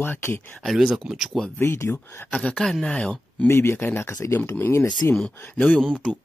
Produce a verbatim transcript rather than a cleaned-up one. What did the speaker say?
Wake aliweza kumchukua video akakaa nayo, maybe akaenda akasaidia mtu mwingine simu, na huyo mtu.